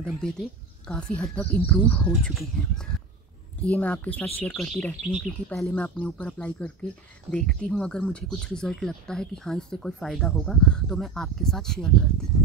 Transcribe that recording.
धब्बे थे, काफ़ी हद तक इम्प्रूव हो चुके हैं। ये मैं आपके साथ शेयर करती रहती हूँ क्योंकि पहले मैं अपने ऊपर अप्लाई करके देखती हूँ, अगर मुझे कुछ रिज़ल्ट लगता है कि हाँ इससे कोई फ़ायदा होगा तो मैं आपके साथ शेयर करती हूँ।